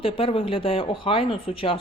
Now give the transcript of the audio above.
Тепер виглядає охайно, сучасно.